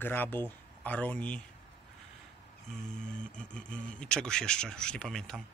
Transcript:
Grabu, aronii i czegoś jeszcze, już nie pamiętam.